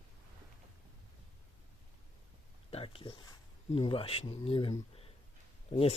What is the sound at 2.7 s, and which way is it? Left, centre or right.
Speech, left.